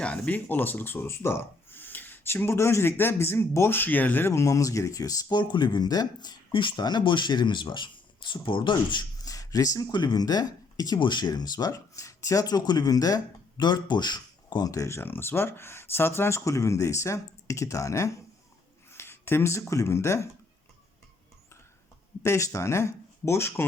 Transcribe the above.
Yani bir olasılık sorusu daha. Şimdi burada öncelikle bizim boş yerleri bulmamız gerekiyor. Spor kulübünde 3 tane boş yerimiz var. Sporda 3. Resim kulübünde 2 boş yerimiz var. Tiyatro kulübünde 4 boş kontenjanımız var. Satranç kulübünde ise 2 tane. Temizlik kulübünde 5 tane boş.